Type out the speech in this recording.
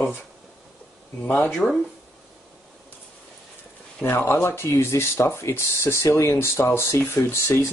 Of marjoram. Now I like to use this stuff. It's Sicilian style seafood seasoning.